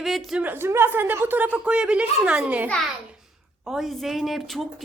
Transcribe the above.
Evet Zümra, Zümra sen de bu tarafa koyabilirsin anne. Güzel. Ay Zeynep çok